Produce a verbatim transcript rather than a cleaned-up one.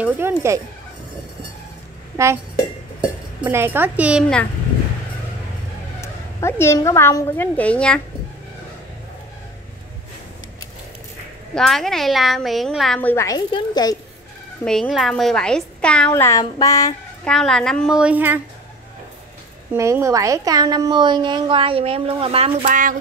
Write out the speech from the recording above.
Của chú anh chị. Đây, bên này có chim nè, có chim có bông của chú anh chị nha. Rồi cái này là miệng là mười bảy chú anh chị. Miệng là mười bảy, cao là ba, cao là năm mươi ha. Miệng mười bảy, cao năm mươi, ngang qua giùm em luôn là ba mươi ba.